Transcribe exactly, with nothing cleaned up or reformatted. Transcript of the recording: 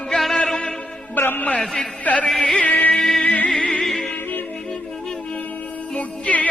கணரும் பிரம்ம சித்தரு முக்கிய.